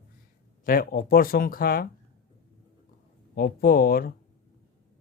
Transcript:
তাই অপর সংখ্যা, অপর।